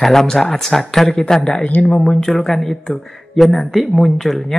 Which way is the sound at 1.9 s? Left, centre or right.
Left.